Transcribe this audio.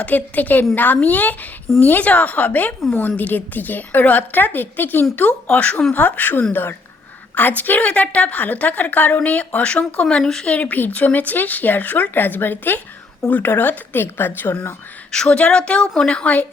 রথের থেকে নামিয়ে নিয়ে যাওয়া হবে মন্দিরের দিকে। রথটা দেখতে কিন্তু অসম্ভব সুন্দর। আজকের ওয়েদারটা ভালো থাকার কারণে অসংখ্য মানুষের ভিড় জমেছে শিয়ারশোল রাজবাড়িতে উল্টো রথ দেখবার জন্য। সোজা রথেও মনে হয়।